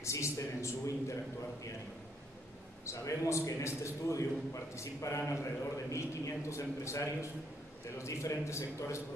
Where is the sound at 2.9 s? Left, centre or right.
Left.